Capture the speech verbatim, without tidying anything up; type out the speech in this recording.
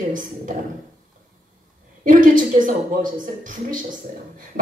되었습니다. 이렇게 주께서 뭐 하셨어요? 부르셨어요.